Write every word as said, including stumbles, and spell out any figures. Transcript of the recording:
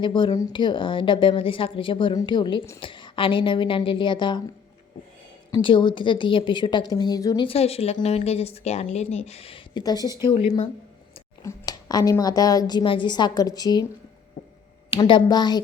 भरून ठेव डब्यामध्ये साखरेच्या भरून ठेवली आणि नवीन आणलेली आता जे होती तर ती या पिशवी टाकते. म्हणजे जुनीच आहे शिल्लक, नवीन काही जास्त काही आणली नाही, ती तशीच ठेवली मग. आणि मग आता जी माझी साखरची डब्बा आहे.